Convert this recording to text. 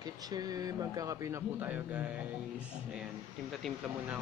Kitchen, magkakape na po tayo, guys. Ayan, timpla-timpla muna.